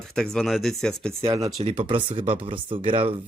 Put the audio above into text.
Tak zwana edycja specjalna, czyli po prostu chyba po prostu gra.